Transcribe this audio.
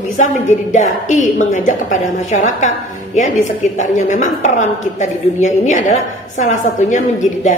Bisa menjadi dai, mengajak kepada masyarakat ya di sekitarnya. Memang peran kita di dunia ini adalah salah satunya menjadi dai.